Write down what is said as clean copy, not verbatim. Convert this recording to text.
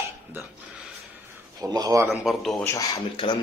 ده. والله اعلم برضه هو شحم الكلام.